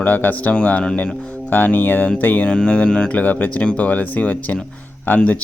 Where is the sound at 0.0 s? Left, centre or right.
Left.